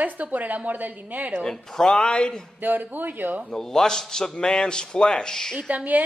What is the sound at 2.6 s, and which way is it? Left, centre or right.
Speech, right.